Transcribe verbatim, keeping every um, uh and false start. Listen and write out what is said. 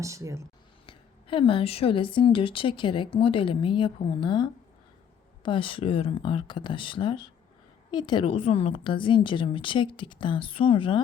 Başlayalım. Hemen şöyle zincir çekerek modelimin yapımına başlıyorum arkadaşlar. Yeteri uzunlukta zincirimi çektikten sonra.